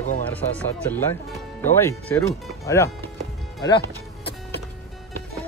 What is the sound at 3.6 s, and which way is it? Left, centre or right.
Music, centre.